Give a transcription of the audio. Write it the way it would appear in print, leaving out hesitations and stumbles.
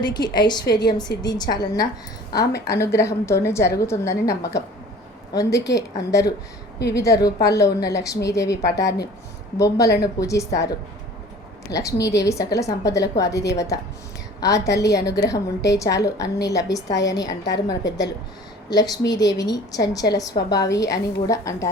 ఎవరికి ఐశ్వర్యం సిద్ధించాలన్నా ఆమె అనుగ్రహంతోనే జరుగుతుందని నమ్మకం. అందుకే అందరూ వివిధ రూపాల్లో ఉన్న లక్ష్మీదేవి పటాన్ని, బొమ్మలను పూజిస్తారు. లక్ష్మీదేవి సకల సంపదలకు అధిదేవత. ఆ తల్లి అనుగ్రహం ఉంటే చాలు అన్నీ లభిస్తాయని అంటారు మన పెద్దలు. లక్ష్మీదేవిని చంచల స్వభావి అని కూడా అంటారు.